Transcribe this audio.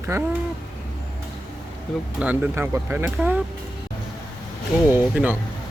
ครับ ลูกหลานเดินทางปลอดภัยนะครับ โอ้โหพี่น้อง